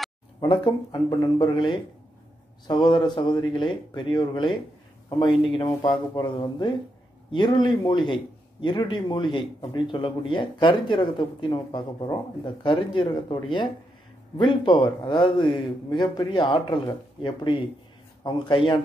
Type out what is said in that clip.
வணக்கம் அன்பு நண்பர்களே, சகோதர சகோதரிகளே, பெரியோர்களே. நம்ம இன்றைக்கி நம்ம பார்க்க போகிறது இருளி மூலிகை, இருடி மூலிகை அப்படின்னு சொல்லக்கூடிய கருஞ்சீரகத்தை பற்றி நம்ம பார்க்க போகிறோம். இந்த கருஞ்சீரகத்துடைய will power, அதாவது மிகப்பெரிய ஆற்றல்கள் எப்படி அவங்க கையாண்டு.